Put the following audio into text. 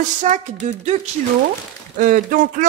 Un sac de 2 kilos. Donc.